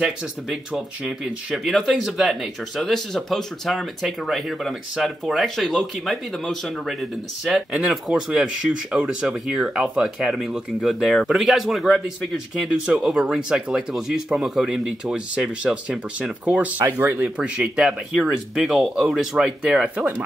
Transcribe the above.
Texas, the Big 12 Championship, you know, things of that nature. So this is a post-retirement Taker right here, but I'm excited for it. Actually, low-key might be the most underrated in the set. And then, of course, we have Shoosh Otis over here, Alpha Academy looking good there. But if you guys want to grab these figures, you can do so over at Ringside Collectibles. Use promo code MDTOYS to save yourselves 10%, of course. I greatly appreciate that. But here is big ol' Otis right there. I feel like my